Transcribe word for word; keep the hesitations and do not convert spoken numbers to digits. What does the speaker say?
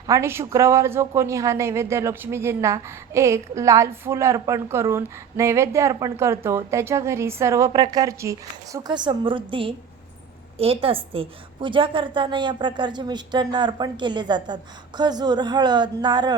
आणि शुक्रवार जो कोणी हा नैवेद्य लक्ष्मीजींना एक लाल फूल अर्पण करून नैवेद्य अर्पण करतो, त्याच्या घरी सर्व प्रकारची सुखसमृद्धी येत असते. पूजा करताना या प्रकारचे मिष्टान्न अर्पण केले जातात. खजूर, हळद, नारळ.